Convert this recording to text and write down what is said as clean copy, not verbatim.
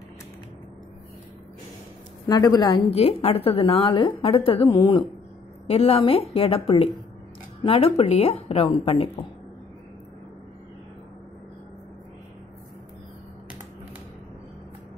நடுவில் 5, அடுத்தது 4, அடுத்தது 3, எல்லாமே எடப்புள்ளி. நடுப்புள்ளியை ரவுண்ட் பண்ணிப்போம்.